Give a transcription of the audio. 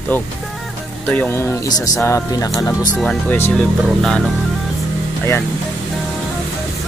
Ito yung isa sa pinaka nagustuhan ko eh, si Lebron na ano. Ayan.